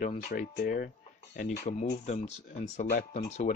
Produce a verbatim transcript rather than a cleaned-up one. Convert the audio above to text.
Items right there, and you can move them and select them to whatever.